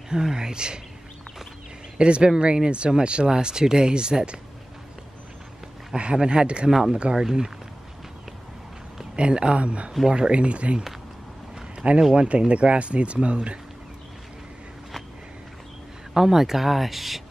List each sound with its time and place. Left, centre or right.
0.1 s speech: right
2.0 s speech: right
3.3 s speech: right
6.2 s speech: right
6.7 s speech: right
9.1 s speech: right
10.0 s speech: right
10.3 s speech: right
11.7 s a sound: right
12.2 s speech: right
16.1 s speech: centre